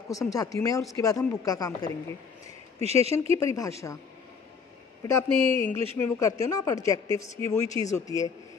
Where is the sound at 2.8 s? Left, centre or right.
Right.